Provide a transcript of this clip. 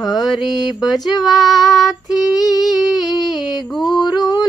Hari ભજવાથી Guru.